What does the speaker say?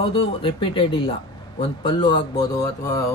ಯಾವುದು ರಿಪೀಟೆಡ್ ಇಲ್ಲ. ಒಂದು ಪಲ್ಲು ಆಗ್ಬೋದು ಅಥವಾ.